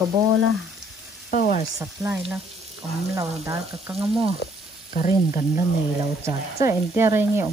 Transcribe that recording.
Ka bawl a, power supply la awm lo, dal ka kang a maw, current kan la nei lo char char, engtia rei nge awm.